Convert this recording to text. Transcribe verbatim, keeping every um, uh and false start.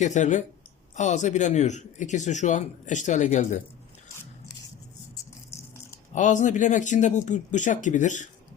Yeterli. Ağzı bileniyor. İkisi şu an eşit hale geldi. Ağzını bilemek için de bu bıçak gibidir.